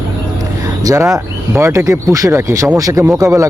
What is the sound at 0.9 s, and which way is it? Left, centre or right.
Speech, right.